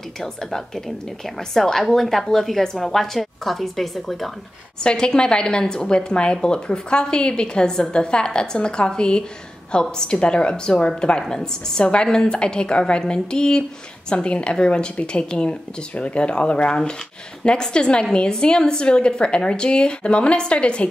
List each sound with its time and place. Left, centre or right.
0.2 s a woman's voice: centre
4.8 s a woman's voice: centre